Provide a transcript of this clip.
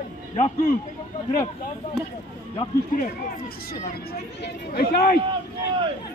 Jaco, terug. Jaco terug. Hy uit.